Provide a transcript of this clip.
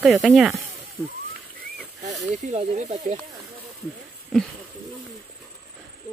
Có cái nhà.